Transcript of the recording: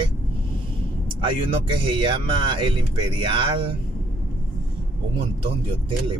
Hay uno que se llama El Imperial. Un montón de hoteles.